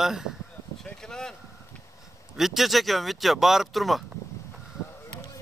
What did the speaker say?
Çek lan. Video çekiyorum video. Bağırıp durma.